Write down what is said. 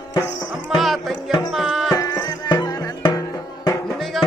ಅಮ್ಮ ತಂಗಿಯಮ್ಮ ನಿನಗ.